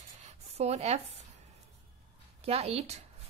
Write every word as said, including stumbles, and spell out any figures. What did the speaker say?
Four F क्या eight.